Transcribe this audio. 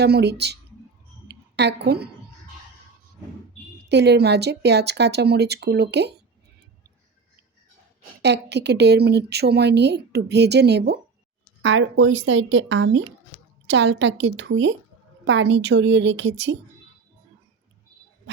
কাঁচামরিচ। এখন তেলের মাঝে পেঁয়াজ কাঁচামরিচগুলোকে 1 থেকে 1.5 মিনিট সময় নিয়ে একটু ভেজে নেব। আর ওই সাইডে আমি চালটাকে ধুয়ে পানি ঝরিয়ে রেখেছি।